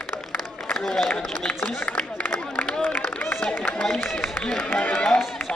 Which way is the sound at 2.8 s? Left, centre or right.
Left.